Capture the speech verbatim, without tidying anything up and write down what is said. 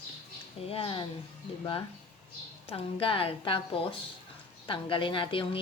Ayan, di ba? Tanggal. Tapos, tanggalin natin yung